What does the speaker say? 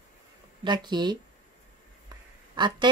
Daqui até